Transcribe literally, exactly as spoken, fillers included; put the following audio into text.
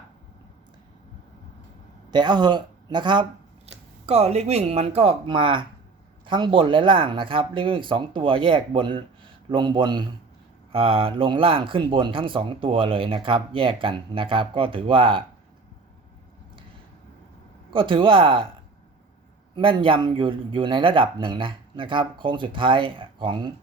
แต่เอาเหอะนะครับ ก็เลขวิ่งมันก็มา ทั้งบนและล่างนะครับเลขวิ่งสองตัวแยกบนลงบน ลงล่างขึ้นบนทั้งสองตัวเลยนะครับแยกกันนะครับก็ถือว่า ก็ถือว่า แม่นยำอยู่อยู่ในระดับหนึ่งนะนะครับโค้งสุดท้ายของ